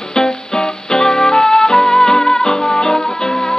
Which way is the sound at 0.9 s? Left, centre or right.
Centre.